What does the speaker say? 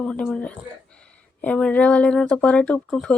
मोठ्या मेंढऱ्या आहेत. या मेंढऱ्यावाल्यानं तर पराठी उपटून ठेवली.